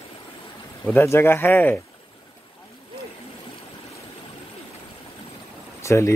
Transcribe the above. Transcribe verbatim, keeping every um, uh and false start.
उधर जगह है, चलिए।